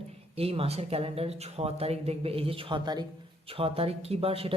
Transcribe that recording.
এই মাসের ক্যালেন্ডারে 6 তারিখ দেখবে, এই যে 6 তারিখ, 6 তারিখ কী বার সেটা।